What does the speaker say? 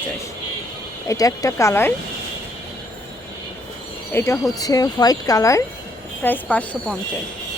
এটা একটা কালার, এটা হচ্ছে white colour, price 550।